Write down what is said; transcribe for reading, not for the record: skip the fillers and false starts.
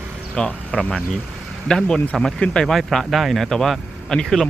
ก็ประมาณนี้ ด้านบนสามารถขึ้นไปไหว้พระได้นะ แต่ว่าอันนี้คือเรา